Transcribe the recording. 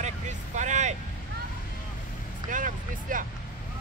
Крис Фарай. Смяна, го смисля.